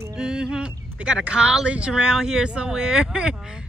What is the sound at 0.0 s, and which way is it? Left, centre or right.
Speech, centre.